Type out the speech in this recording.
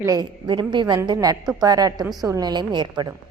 விரும்பி வந்து நட்பு பாராட்டும் சூழ்நிலையும் ஏற்படும்.